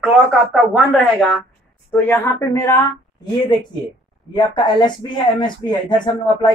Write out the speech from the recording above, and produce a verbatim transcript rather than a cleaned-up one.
Clock आपका one रहेगा तो यहाँ पे मेरा ये देखिए, ये आपका L S B है, M S B है, इधर से हम लोग अप्लाई।